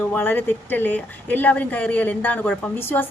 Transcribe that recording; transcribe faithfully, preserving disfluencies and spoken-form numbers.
വളരെ തെറ്റല്ലേ? എല്ലാവരും കയറിയാൽ എന്താണ് കുഴപ്പം? വിശ്വാസം.